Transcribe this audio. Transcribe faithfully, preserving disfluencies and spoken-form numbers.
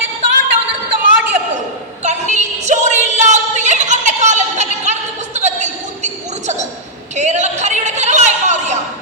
താണ്ഡവ നൃത്തമാടിയപ്പോൾ കണ്ണിൽ ചോരയില്ലാത്ത യമകണ്ഠകാലൻ തന്റെ കണക്ക് പുസ്തകത്തിൽ കുത്തി കുറിച്ചത് കേരളക്കരയുടെ കരളായി മാറിയ.